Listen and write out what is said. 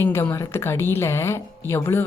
இங்கே மரத்துக்கு அடியில் எவ்வளோ.